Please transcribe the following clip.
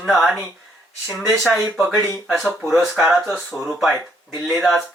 आणि शिंदेशाही पगडी असं पुरस्काराचं स्वरूप आहे. दिल्लीदास.